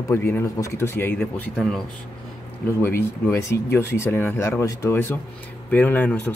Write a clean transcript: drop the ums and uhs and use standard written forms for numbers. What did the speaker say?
Pues vienen los mosquitos y ahí depositan los huevecillos y salen las larvas y todo eso. Pero en la de nuestro